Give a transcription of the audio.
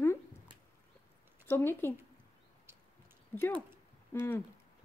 Jsou měkký. Jo.